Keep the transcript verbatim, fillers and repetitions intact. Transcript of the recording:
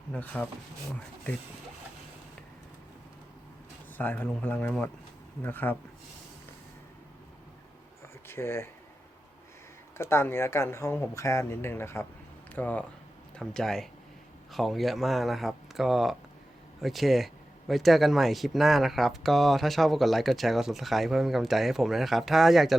นะครับโอ้ยติด สายพลุงพลังไปหมดนะครับ โอเค ก็ตามนี้แล้วกันห้องผมแคบนิดนึงนะครับ ก็ทำใจของเยอะมากนะครับ ก็โอเค ไว้เจอกันใหม่คลิปหน้านะครับ ก็ถ้าชอบก็กดไลค์กดแชร์กด subscribe เพื่อเป็นกำลังใจให้ผมด้วยนะครับ ถ้าอยากจะ